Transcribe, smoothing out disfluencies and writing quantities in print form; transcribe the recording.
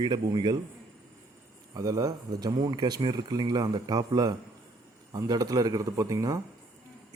பீடபூமிகள். அதில் அந்த ஜம்மு அண்ட் காஷ்மீர் இருக்கு இல்லைங்களா, அந்த டாப்பில் அந்த இடத்துல இருக்கிறது பார்த்திங்கன்னா.